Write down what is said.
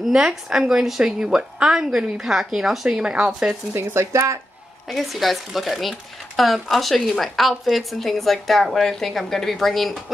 Next, I'm going to show you what I'm going to be packing. I'll show you my outfits and things like that. I guess you guys could look at me. I'll show you my outfits and things like that, what I think I'm going to be bringing.